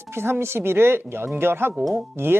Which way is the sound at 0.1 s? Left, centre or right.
Right.